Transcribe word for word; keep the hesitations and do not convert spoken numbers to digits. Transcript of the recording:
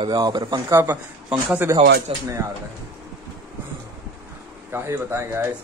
बाप रे, पंखा पंखा से भी हवा अच्छा से नहीं आ रहा है, क्या ही बताएं गाइस।